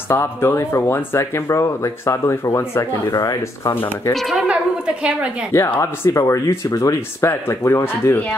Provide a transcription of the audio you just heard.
Stop building for 1 second, bro. Like, stop building for 1 second, dude, all right? Just calm down, okay? You come in my room with the camera again. Yeah, obviously, bro, we're YouTubers. What do you expect? Like, what do you want us to do? Yeah,